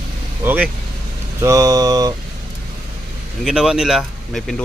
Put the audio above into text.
Okay. So, yung ginawa nila, may pindutan.